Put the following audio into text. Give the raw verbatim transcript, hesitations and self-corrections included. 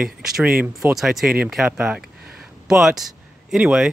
Extreme full titanium catback. But anyway,